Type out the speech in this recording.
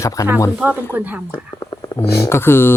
ครับขันน้ำมนต์ ค่ะคุณพ่อเป็นคนทำค่ะ อ๋อก็คือ